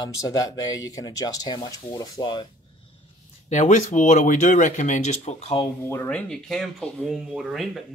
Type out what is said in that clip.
So that there you can adjust how much water flow. Now with water, we do recommend just put cold water in. You can put warm water in, but